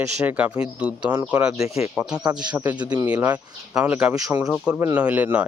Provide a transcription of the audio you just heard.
এসে গাভীর দুধ দহন করা দেখে কথা কাজের সাথে যদি মিল হয় তাহলে গাভী সংগ্রহ করবেন, নইলে নয়।